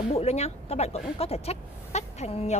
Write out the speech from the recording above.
Bụi luôn nhá. Các bạn cũng có thể tách thành nhiều.